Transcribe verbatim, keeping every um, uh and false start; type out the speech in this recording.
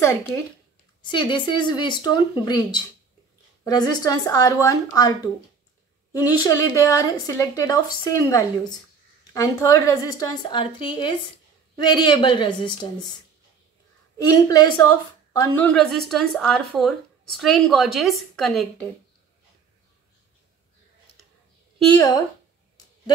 Circuit. See, this is Wheatstone bridge. Resistance R one, R two. Initially they are selected of same values, and third resistance R three is variable resistance. In place of unknown resistance R four, strain gauge is connected. Here